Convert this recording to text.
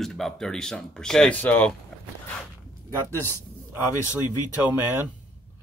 About 30 something percent. Okay, so got this obviously VTOMAN.